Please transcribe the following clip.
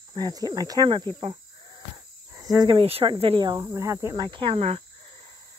I have to get my camera, people. This is going to be a short video. I'm going to have to get my camera.